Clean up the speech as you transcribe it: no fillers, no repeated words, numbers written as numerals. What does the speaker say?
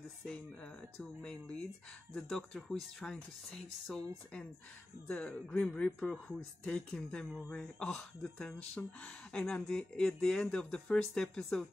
The same two main leads, the doctor who is trying to save souls and the Grim Reaper who is taking them away. Oh, the tension. And at the end of the first episode,